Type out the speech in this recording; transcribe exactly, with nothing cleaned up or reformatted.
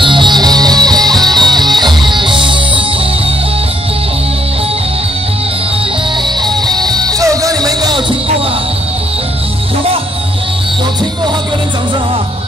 这首歌你们应该有听过吧？有吗？有听过的话，给我点掌声好不好？